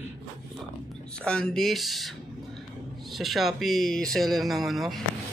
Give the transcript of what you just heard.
Sa Andis, sa Shopee seller ng ano.